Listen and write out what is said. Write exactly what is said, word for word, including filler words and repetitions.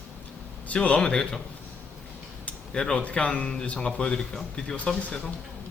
집어 넣으면 되겠죠. 얘를 어떻게 하는지 잠깐 보여드릴게요. 비디오 서비스에서.